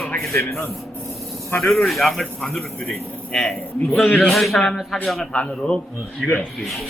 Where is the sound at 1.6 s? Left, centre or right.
Centre.